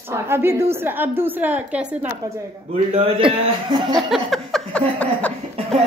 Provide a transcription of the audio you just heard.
अभी दूसरा, अब दूसरा कैसे नापा जाएगा? बुलडोजर।